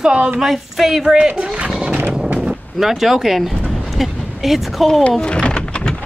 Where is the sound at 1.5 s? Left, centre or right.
Right.